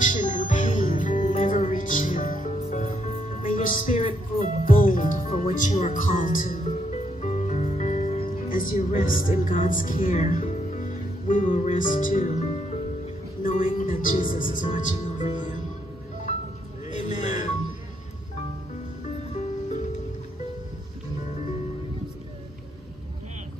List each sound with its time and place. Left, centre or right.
0.0 s music: left
14.3 s speech: left
16.9 s music: left